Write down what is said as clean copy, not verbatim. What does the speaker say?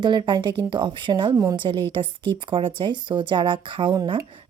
দলের পানিটা কিন্তু অপশনাল, মন চাইলে এটা স্কিপ করা যায়। সো যারা খাও না